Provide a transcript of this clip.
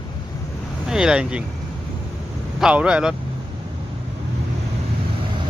ไม่มีอะไรจริงๆ เก่าด้วยรถ